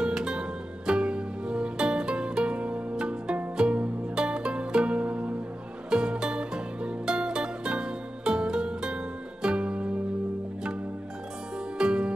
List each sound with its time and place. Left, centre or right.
0.0 s music: centre
11.8 s music: centre